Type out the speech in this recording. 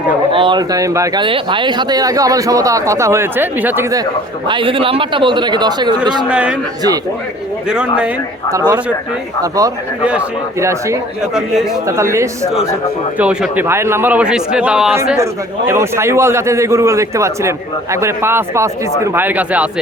All time ভাইয়ের কাছে। ভাইয়ের সাথে এর আগেও আমাদের সমতা কথা হয়েছে। বিষয় হচ্ছে কি যে ভাই যদি নাম্বারটা বলতে নাকি দর্শকের উদ্দেশ্যে। 09 জি। 09 তারপর? 65 তারপর? 83 83 43 43 64। 64। ভাইয়ের নাম্বার অবশ্যই স্ক্রিনে দেওয়া আছে। এবং সাইওয়াল জাতের যে গরুগুলো দেখতে পাচ্ছিলেন, একবারে 5-5 পিস কিন্তু ভাইয়ের কাছে আছে।